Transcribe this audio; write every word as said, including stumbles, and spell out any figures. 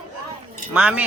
मामी.